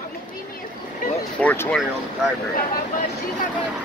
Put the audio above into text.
4:20 on the timer.